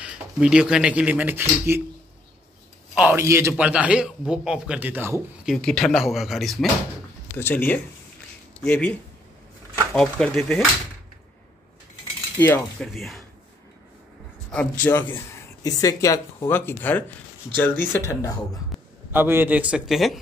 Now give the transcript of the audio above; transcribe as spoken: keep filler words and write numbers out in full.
Video करने के लिए मैंने खिड़की और ये जो पर्दा है वो ऑफ कर देता हूँ क्योंकि ठंडा होगा घर इसमें। तो चलिए ये भी ऑफ कर देते हैं, ये ऑफ कर दिया। अब जो इससे क्या होगा कि घर जल्दी से ठंडा होगा। अब ये देख सकते हैं।